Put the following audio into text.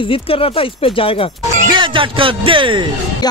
जिद कर रहा था इस पे जाएगा। दे झटका दे।